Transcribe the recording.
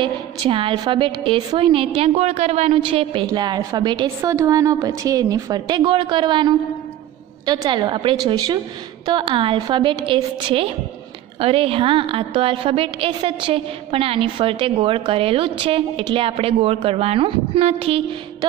જ્યાં alphabet S હોય ને ત્યાં ગોળ કરવાનું છે. પહેલાં આલ્ફાબેટ એસ શોધવાનો, પછી એની ફરતે ગોળ કરવાનું. તો ચાલો આપણે જોઈશું. તો આ આલ્ફાબેટ એસ છે. અરે હા, આ તો આલ્ફાબેટ એસ જ છે, પણ આની ફરતે ગોળ કરેલું જ છે, એટલે આપણે ગોળ કરવાનું નથી. તો